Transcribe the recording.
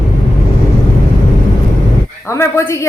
અમે પહોંચી ગયા.